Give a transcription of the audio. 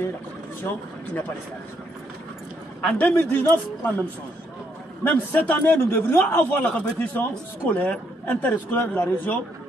La compétition qui n'est pas l'esclavage. En 2019, la même chose. Même cette année, nous devrions avoir la compétition scolaire, interscolaire de la région.